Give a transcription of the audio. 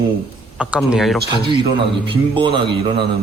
아깝네요. 이렇게 자주 일어나게 빈번하게 일어나는.